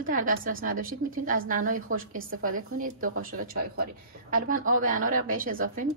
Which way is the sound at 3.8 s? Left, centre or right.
Right.